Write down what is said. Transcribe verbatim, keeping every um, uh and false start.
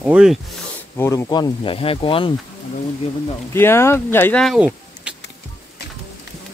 Ôi, vô được một con, nhảy hai con. Đâu con kia vẫn đậu. Kia nhảy ra, ủ.